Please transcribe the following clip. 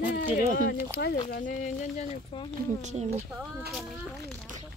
Nhiều khó rồi.